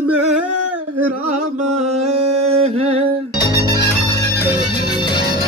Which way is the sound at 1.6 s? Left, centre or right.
Right.